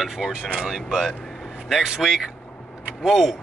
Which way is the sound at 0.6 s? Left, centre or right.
Centre.